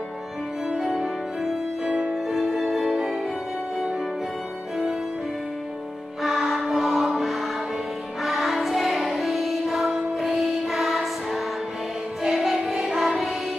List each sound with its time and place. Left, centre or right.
0.7 s music: centre
6.2 s music: centre